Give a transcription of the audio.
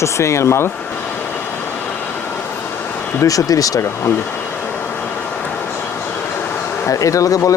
সুইংয়ের মাল 230 টাকা অনলি। আর এটা লোকে বলে।